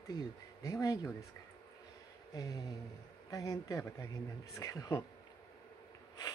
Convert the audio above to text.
という電話営業ですから、大変といえば大変なんですけど。